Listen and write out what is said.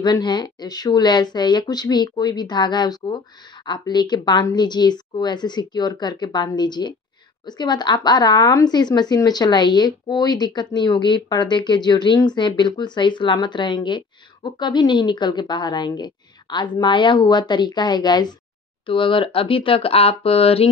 Ribbon है, शू less है या कुछ भी कोई भी धागा है, उसको आप लेके बांध लीजिए, इसको ऐसे सिक्योर करके बांध लीजिए। उसके बाद आप आराम से इस मशीन में चलाइए, कोई दिक्कत नहीं होगी। पर्दे के जो रिंग्स हैं बिल्कुल सही सलामत रहेंगे, वो कभी नहीं निकल के बाहर आएंगे। आजमाया हुआ तरीका है गाइस। तो अगर अभी तक आप रिंग